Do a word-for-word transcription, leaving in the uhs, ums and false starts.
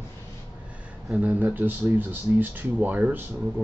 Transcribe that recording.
And then that just leaves us these two wires. And we're going